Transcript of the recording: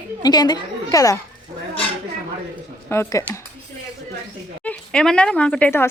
ఇంకేంది కదా. ఓకే, ఏమన్నారు? మాకు అయితే.